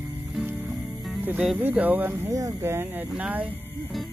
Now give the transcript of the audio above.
Today video, I'm here again at night.